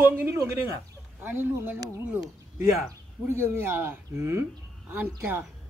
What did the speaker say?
In iluongi ni ng'a? An iluonga ni Obulo. Yeah. Wuod Miala. An ka.